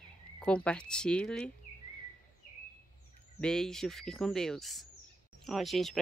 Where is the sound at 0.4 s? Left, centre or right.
Centre.